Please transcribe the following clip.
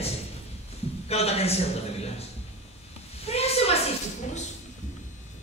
Καλά, όταν κάνεις έρωτα δεν μιλάς. Βρε, άσε μας ήσυχους.